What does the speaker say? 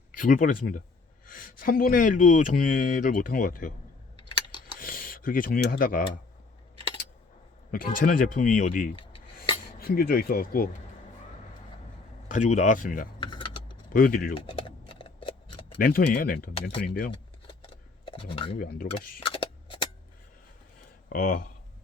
죽을 뻔했습니다. 3분의 1도 정리를 못한 것 같아요. 그렇게 정리를 하다가 괜찮은 제품이 어디 숨겨져 있어갖고 가지고 나왔습니다. 보여드리려고. 랜턴이에요, 랜턴. 랜턴인데요. 잠깐만요, 왜 안 들어가, 씨. 아.